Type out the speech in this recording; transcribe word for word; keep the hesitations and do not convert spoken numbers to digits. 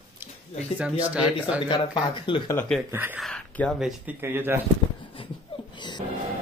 Exam start. क्या बेटी सब दिखा रहा, पागल उगल हो गया क्या? बेइज्जती करिए जा।